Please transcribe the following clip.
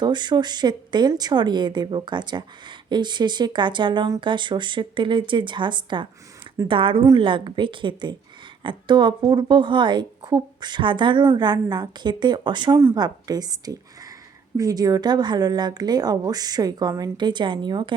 সর্ষের তেল ছড়িয়ে দেব কাঁচা। এই শেষে কাঁচা লঙ্কা সর্ষের তেলের যে ঝাঁঝটা দারুণ লাগবে খেতে, এত অপূর্ব হয়। খুব সাধারণ রান্না, খেতে অসম্ভব টেস্টি। ভিডিওটা ভালো লাগলে অবশ্যই কমেন্টে জানিও।